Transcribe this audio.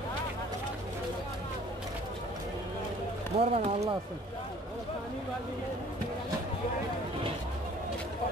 মরবে না, আল্লাহ আছে।